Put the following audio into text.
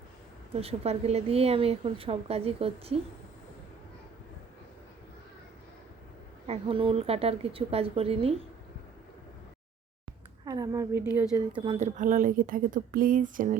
তো super clay দিয়ে আমি এখন সব কাজই করছি। এখন উল কাটার কিছু কাজ করিনি। আর আমার ভিডিও যদি তোমাদের ভালো লেগে থাকে তো প্লিজ চ্যানেল।